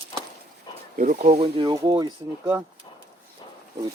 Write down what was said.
이렇게 하고 이제 요거 있으니까 여기.